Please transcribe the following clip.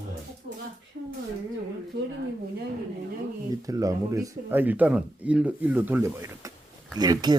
폭포가 그림이 모양이 밑을 나무로 해서, 아, 일단은 일로 돌려봐, 이렇게. 이렇게.